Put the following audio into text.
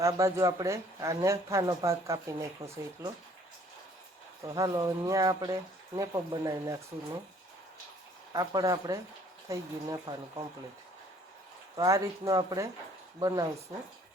આ બાજુ આપણે આ નેફાનો ભાગ કાપી નાખ્યો છે એટલો. તો હાલો, હવે ત્યાં આપણે નેફો બનાવી નાખશું ને આ પણ આપણે થઈ ગયું નેફાનું કમ્પ્લીટ. તો આ રીતનું આપણે બનાવશું.